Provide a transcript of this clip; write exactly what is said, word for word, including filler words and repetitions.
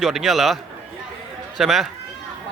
หยดอย่างเงี้ยเหรอ ใช่ไหม